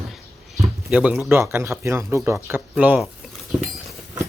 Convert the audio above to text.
เดี๋ยวเบิ่งลูกดอกกันครับพี่น้องลูกดอกกับลอก